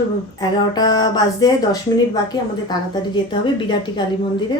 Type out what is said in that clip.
11টা বাজতে 10 মিনিট বাকি, আমাদের তাড়াতাড়ি যেতে হবে বিরাটি কালী মন্দিরে।